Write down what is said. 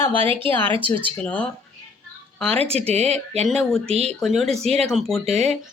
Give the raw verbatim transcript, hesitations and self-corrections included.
வதக்கி அரைச்சி வச்சுக்கணும். அரைச்சிட்டு எண்ணெய் ஊற்றி கொஞ்சோண்டு சீரகம் போட்டு.